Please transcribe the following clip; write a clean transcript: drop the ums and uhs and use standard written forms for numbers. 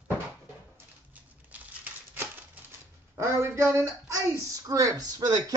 All right, we've got an Ice Scripts for the